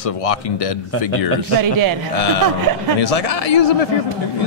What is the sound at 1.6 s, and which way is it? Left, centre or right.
Speech, right.